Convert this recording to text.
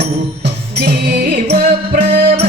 ജീവപ്രപ.